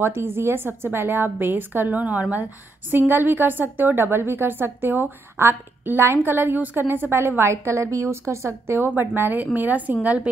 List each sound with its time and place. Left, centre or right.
0.0 s a woman's voice: right